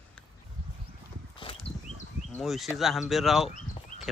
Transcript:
मुळशीचा Hambirrao.